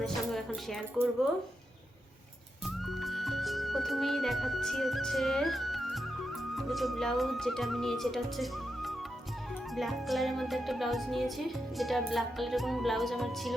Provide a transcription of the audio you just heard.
সঙ্গে এখন শেয়ার করব। প্রথমেই দেখাচ্ছি হচ্ছে দুটো ব্লাউজ যেটা আমি নিয়েছি। এটা হচ্ছে ব্ল্যাক কালারের মধ্যে একটা ব্লাউজ নিয়েছি, যেটা ব্ল্যাক কালারের কোনো ব্লাউজ আমার ছিল।